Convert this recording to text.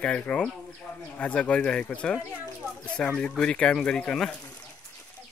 कार्यक्रम आज गरिरहेको छ, सामाजिक दूरी कायम गरिकन।